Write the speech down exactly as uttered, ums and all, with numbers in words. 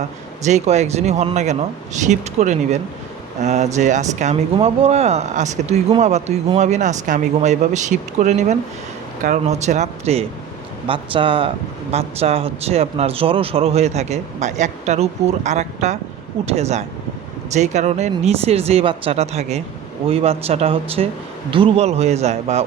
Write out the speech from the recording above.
যেই কয়েকজনই হন না কেন শিফট করে নেবেন, যে আজকে আমি ঘুমাবো না, আজকে তুই ঘুমাবা, তুই ঘুমাবি না, আজকে আমি ঘুমাই, এভাবে শিফট করে নেবেন। কারণ হচ্ছে রাত্রে বাচ্চা বাচ্চা হচ্ছে আপনার জড়ো সড়ো হয়ে থাকে বা একটার উপর আর একটা উঠে যায়, যেই কারণে নিচের যে বাচ্চাটা থাকে ওই বাচ্চাটা হচ্ছে দুর্বল হয়ে যায় বা।